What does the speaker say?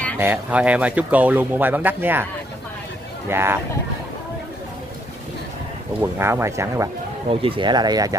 Nè, thôi em chúc cô luôn mua may bán đắt nha. Dạ. Có quần áo may sẵn các bạn. Cô chia sẻ là đây là chợ.